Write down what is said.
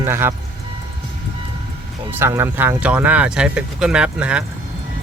นะครับ ผมสั่งนำทางจอหน้าใช้เป็น Google Map นะฮะ